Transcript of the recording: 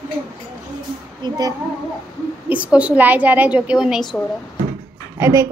इधर इसको सुलाया जा रहा है, जो कि वो नहीं सो रहा है। देखो।